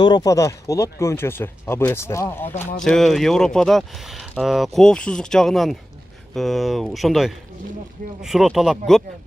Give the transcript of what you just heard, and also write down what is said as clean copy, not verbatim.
Европада болот көбүнчөсү АБСтер. Себеби Европада коопсуздук жагынан ошондой суроо талап көп.